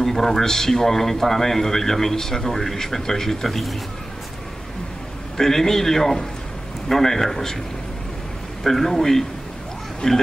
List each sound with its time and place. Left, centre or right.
0.0 s a man's voice: centre
3.4 s a man's voice: centre
5.4 s a man's voice: centre
8.6 s a man's voice: centre
10.0 s speech: left